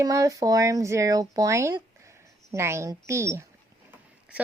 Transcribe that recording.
Decimal form, 0.90.